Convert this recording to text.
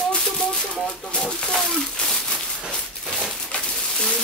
Molto molto molto molto.